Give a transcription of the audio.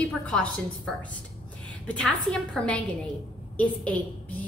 Precautions first. Potassium permanganate is a